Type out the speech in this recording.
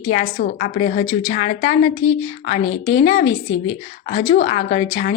ઇતિહાસો આપણે હજુ જાણતા નથી અને તેના વિશે હજુ આગળ જાણી.